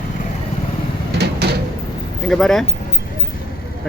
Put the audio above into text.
இங்கே பாரு.